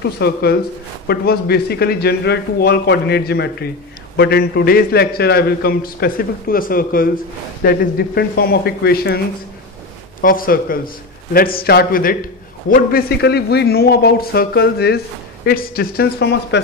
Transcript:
To circles, but was basically general to all coordinate geometry. But in today's lecture I will come specific to the circles, that is different form of equations of circles. Let's start with it. What basically we know about circles is its distance from a